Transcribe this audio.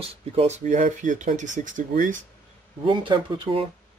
because we have here 26 degrees. Room temperature.